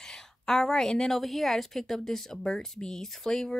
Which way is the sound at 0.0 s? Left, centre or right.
Centre.